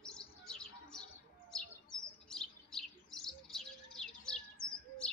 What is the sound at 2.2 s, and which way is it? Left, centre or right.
Bird, centre.